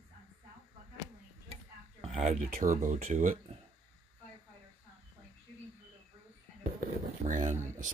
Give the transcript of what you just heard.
I added a turbo to it. Ran a